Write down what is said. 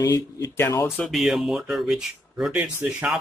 It can also be a motor which rotates the shaft.